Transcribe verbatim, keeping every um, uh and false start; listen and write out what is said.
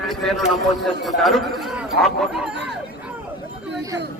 పేర్లు నమోదు చేసుకుంటారు. ఆ.